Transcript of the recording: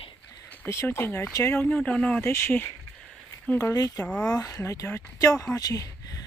Để xong chị ngồi chế đâu nhau đó nó thế gì không có lý cho lại cho họ gì.